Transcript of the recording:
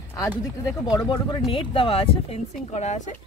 আর দুদিকে দেখো বড় বড় করে নেট দেওয়া আছে, ফেন্সিং করা আছে।